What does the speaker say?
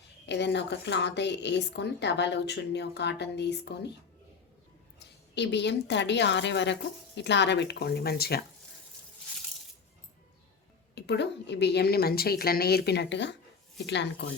ఏదైనా ఒక క్లాత్ వేసుకొని, టవల్, చున్నీ, కాటన్ తీసుకొని ఈ బియ్యం తడి ఆరే వరకు ఇట్లా ఆరబెట్టుకోండి మంచిగా. ఇప్పుడు ఈ బియ్యంని మంచిగా ఇట్లా నేర్పినట్టుగా ఇట్లా అనుకోండి.